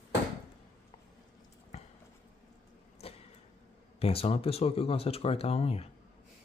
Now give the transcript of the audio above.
Pensa numa pessoa que gosta de cortar a unha.